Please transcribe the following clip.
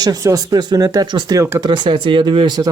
Ще все списую не те, що стрілка трясеться, я дивився там.